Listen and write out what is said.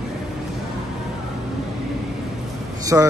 So